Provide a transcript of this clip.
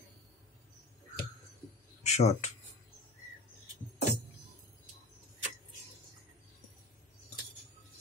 Short.